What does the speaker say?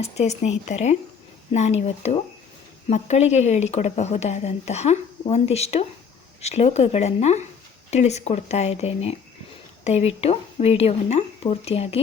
ನಮಸ್ತೆ ಸ್ನೇಹಿತರೆ, ನಾನಿವತ್ತು ಮಕ್ಕಳಿಗೆ ಹೇಳಿಕೊಡಬಹುದಾದಂತಹ ಒಂದಿಷ್ಟು ಶ್ಲೋಕಗಳನ್ನು ತಿಳಿಸ್ಕೊಡ್ತಾ ಇದ್ದೇನೆ. ದಯವಿಟ್ಟು ವಿಡಿಯೋವನ್ನು ಪೂರ್ತಿಯಾಗಿ.